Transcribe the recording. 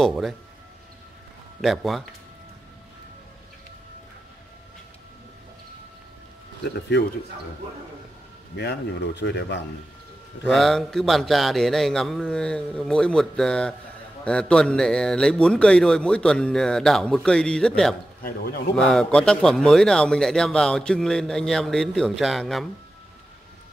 Cổ đây. Đẹp quá. Rất là phiêu chứ. Bé nhiều đồ chơi để bàn. Vâng, cứ bàn trà để này ngắm mỗi một tuần lại lấy 4 cây thôi, mỗi tuần đảo một cây đi rất đẹp. Thay đổi nhau lúc mà có tác phẩm mới nào mình lại đem vào trưng lên, anh em đến thưởng trà ngắm.